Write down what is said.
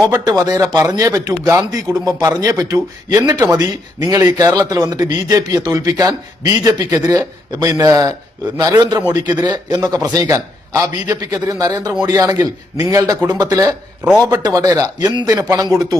Robert Wadhera പറഞ്ഞേ പറ്റൂ, ഗാന്ധി കുടുംബം പറഞ്ഞേ പറ്റൂ. എന്നിട്ട് മതി നിങ്ങൾ ഈ കേരളത്തിൽ വന്നിട്ട് BJPയെ തോൽപ്പിക്കാൻ, BJPക്കെതിരെ പിന്നെ നരേന്ദ്രമോദിക്കെതിരെ എന്നൊക്കെ പ്രസംഗിക്കാൻ. ആ BJPക്കെതിരെ നരേന്ദ്രമോദിയാണെങ്കിൽ നിങ്ങളുടെ കുടുംബത്തിലെ റോബർട്ട് വധേര എന്തിന് പണം കൊടുത്തു?